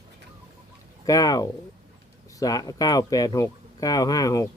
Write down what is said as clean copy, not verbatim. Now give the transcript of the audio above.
9 986 956